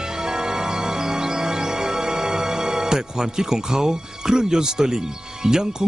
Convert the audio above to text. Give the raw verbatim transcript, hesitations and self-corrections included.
แต่ความคิดของเขาเครื่องยนต์สเตอร์ลิงยังคง